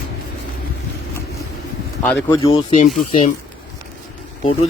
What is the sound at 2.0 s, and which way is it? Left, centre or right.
Speech, centre.